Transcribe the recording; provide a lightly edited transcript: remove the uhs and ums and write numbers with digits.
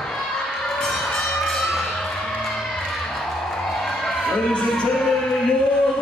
Ladies and gentlemen, your